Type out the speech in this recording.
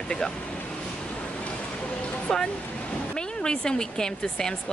To go. Fun. Main reason we came to Sam's Club.